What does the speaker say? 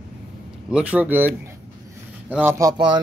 Looks real good. And I'll pop on